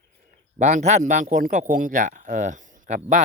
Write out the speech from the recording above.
บางท่านบางคนก็คงจะ กลับบ้าน